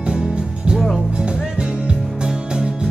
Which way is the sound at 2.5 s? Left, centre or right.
Right.